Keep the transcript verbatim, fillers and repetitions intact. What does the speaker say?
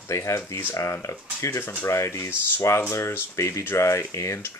They have these on a few different varieties, swaddlers, baby dry, and